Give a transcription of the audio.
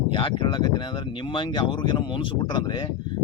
ಯಾಕೆ ಹೇಳಕತ್ತೀನಿ ಅಂದ್ರೆ, ನಿಮ್ಮಂಗೆ ಅವ್ರಿಗೇನೋ ಮುನ್ಸ್ಬಿಟ್ರಂದ್ರೆ.